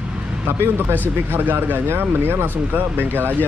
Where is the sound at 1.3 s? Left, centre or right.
Right.